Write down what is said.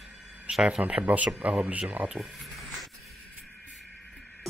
مش عارف، أنا بحب اشرب قهوة قبل الجيم على طول.